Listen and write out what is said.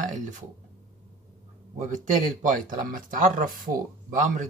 اللي فوق، وبالتالي الباي لما تتعرف فوق بأمر.